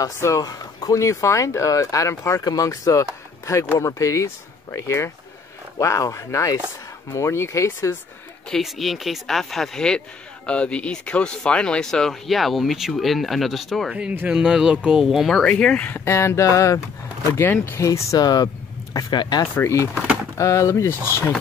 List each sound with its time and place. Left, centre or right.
0.4 s speech: left
8.5 s speech: centre
14.1 s speech: right
14.4 s speech: centre
16.1 s speech: left
17.3 s speech: left
17.8 s speech: left
19.4 s speech: left